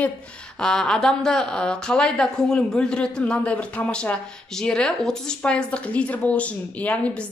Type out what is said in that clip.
Адамды қалай да көңілін бөлдіретін мынандай бір тамаша жері 33 пайыздық лидер болу үшін, яғни біз.